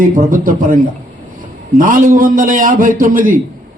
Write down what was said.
ప్రభుత్వ పరంగా 459.